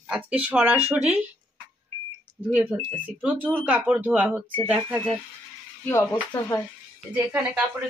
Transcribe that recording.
আজকে সরাসরি ধুয়ে ফেলতেছি। প্রচুর কাপড় ধোয়া হচ্ছে, দেখা যাক কি অবস্থা হয়। যে এখানে কাপড়ের।